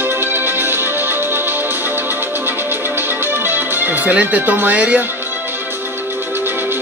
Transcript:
Excelente toma aérea.